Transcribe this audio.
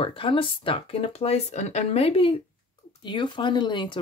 Kind of stuck in a place, and maybe you finally need to